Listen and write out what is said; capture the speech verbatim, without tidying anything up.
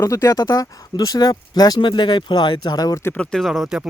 परंतु त्यात आता दुसऱ्या फ्लॅशमधले काही फळं आहेत झाडावरती, प्रत्येक झाडावरती आपण.